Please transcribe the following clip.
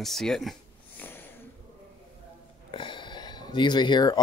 See it. These right here.